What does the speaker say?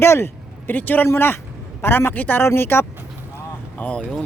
Idol, pinicturan mo na para makita raw ni Kap. Oh, yun.